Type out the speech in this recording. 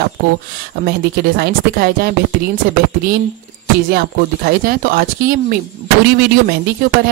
आपको मेहंदी के डिज़ाइंस दिखाए जाएं, बेहतरीन से बेहतरीन चीज़ें आपको दिखाई जाएं। तो आज की ये पूरी वीडियो मेहंदी के ऊपर है।